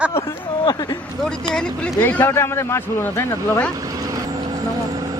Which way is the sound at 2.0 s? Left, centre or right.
Left.